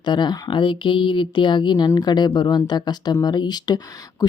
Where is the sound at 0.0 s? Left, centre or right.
Left.